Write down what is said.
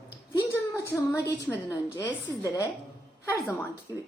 Fincanın açılımına geçmeden önce sizlere her zamanki gibi